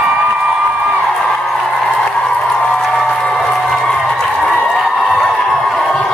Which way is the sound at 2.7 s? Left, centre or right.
Centre.